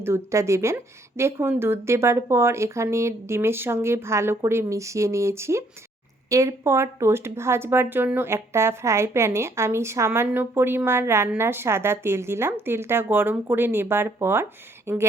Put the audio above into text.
দুধটা দেবেন। দেখুন, দুধ দেবার পর এখানে ডিমের সঙ্গে ভালো করে মিশিয়ে নিয়েছি। এরপর টোস্ট ভাজবার জন্য একটা ফ্রাই প্যানে আমি সামান্য পরিমাণ রান্নার সাদা তেল দিলাম। তেলটা গরম করে নেবার পর।